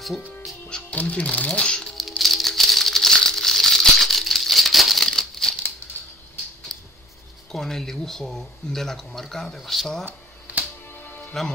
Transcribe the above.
Pues continuamos con el dibujo de la comarca devastada, la.